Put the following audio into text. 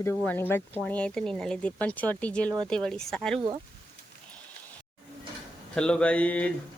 બધું પાણી બાદ પાણી આવી તો એના લીધે પણ ચોટી ગયેલો હતી, વળી સારું હો. Hello guys.